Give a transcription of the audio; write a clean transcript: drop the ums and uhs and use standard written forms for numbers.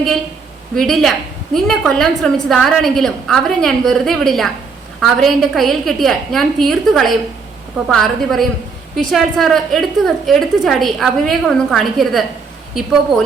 വിടില്ല. നിന്നെ കൊല്ലാൻ ശ്രമിച്ചത് ആരാണെങ്കിലും അവരെ ഞാൻ വെറുതെ വിടില്ല. അവരെ എന്റെ കയ്യിൽ കിട്ടിയാൽ ഞാൻ തീർത്തു കളയും. അപ്പോൾ പാർവതി പറയും, വിശാൽ സാറ് എടുത്തു ചാടി അവിവേകമൊന്നും കാണിക്കരുത്. ഇപ്പോൾ.